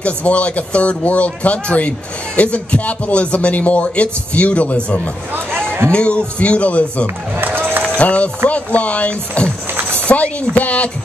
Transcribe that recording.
Us more like a third world country isn't capitalism anymore, it's feudalism. New feudalism. And on the front lines, fighting back.